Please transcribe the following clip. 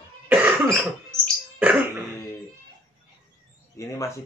Jadi ini masih.